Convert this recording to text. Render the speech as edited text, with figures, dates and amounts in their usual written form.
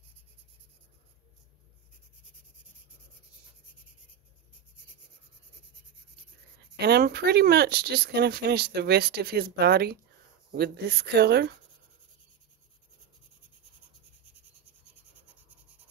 And I'm pretty much just going to finish the rest of his body with this color.